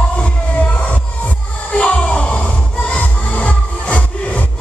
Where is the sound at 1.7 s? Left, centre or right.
Left.